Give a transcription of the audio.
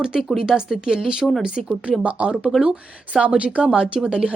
ಪೂರ್ತಿ ಕುಡಿದ ಸ್ಥಿತಿಯಲ್ಲಿ ಶೋ ನಡೆಸಿಕೊಟ್ರು ಎಂಬ ಆರೋಪಗಳು ಸಾಮಾಜಿಕ ಮಾಧ್ಯಮದಲ್ಲಿ.